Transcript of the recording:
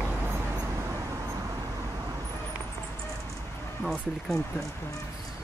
Nossa, ele cantando.